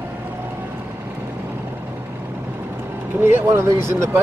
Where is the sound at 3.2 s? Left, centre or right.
Right.